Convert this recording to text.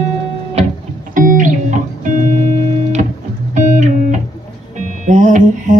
Rather.